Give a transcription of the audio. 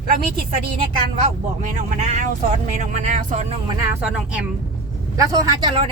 เรามีทฤษฎีในการเว้าบอกแม่น้องมะนาวสอนแม่น้องมะนาวสอนน้องมะนาวสอนน้องแอม เราโทรหาเจ้าเรา